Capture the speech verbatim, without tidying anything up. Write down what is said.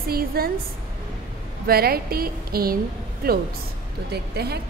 Seasons, variety in clothes. तो देखते हैं।